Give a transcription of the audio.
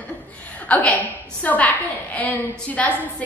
Okay, so back in 2016,